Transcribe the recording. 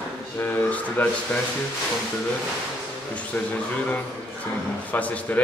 Estudar à distância, computador, os professores ajudam, faço as tarefas.